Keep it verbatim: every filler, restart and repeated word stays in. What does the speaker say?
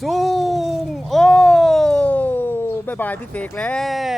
สูง โอ้ บ๊ายบายพี่เสกแล้